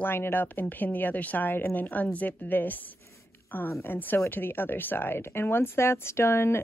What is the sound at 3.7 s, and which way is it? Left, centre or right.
Speech, left.